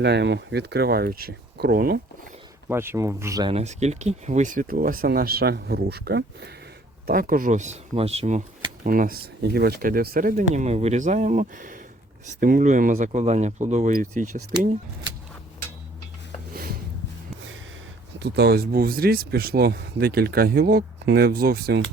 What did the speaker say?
Відкриваючи крону, бачимо вже наскільки висвітлилася наша грушка. Також ось бачимо, у нас гілочка йде всередині, ми вирізаємо, стимулюємо закладання плодової в цій частині. Тут ось був зріз, пішло декілька гілок, не зовсім.